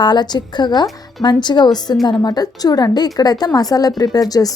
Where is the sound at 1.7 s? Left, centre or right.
Left.